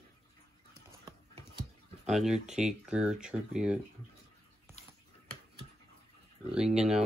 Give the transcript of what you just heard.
Undertaker tribute. Ring.